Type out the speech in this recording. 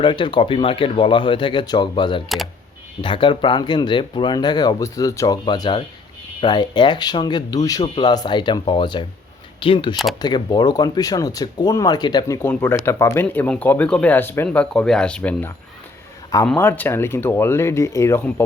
প্রোডাক্টের copy market বলা হয়ে থাকে চকবাজারকে। ঢাকার প্রাণকেন্দ্রে পুরান ঢাকায় অবস্থিত চকবাজার প্রায় একসঙ্গে 200+ আইটেম পাওয়া যায়। কিন্তু সবথেকে বড় কনফিউশন হচ্ছে কোন মার্কেটে আপনি কোন প্রোডাক্টটা পাবেন এবং কবে কবে আসবেন বা কবে আসবেন না। আমার চ্যানেলে কিন্তু অলরেডি এইরকম।